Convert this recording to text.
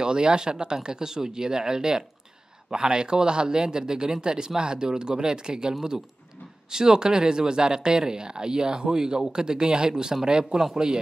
Odayaasha dhaqanka kasoo jeeda Ceeldheer, waxaana ay ka wada hadleen dardargelinta dhismaha dowlad goboleedka Galmudug. Sidoo kale, Ra-iisul Wasaare Kheyre ayaa hoyga uu ka degan yahay Dhuusamareeb kulan kula yeeshay.